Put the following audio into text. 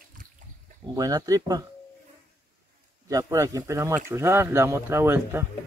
Buena tripa. Ya por aquí empezamos a chuzar, le damos otra vuelta.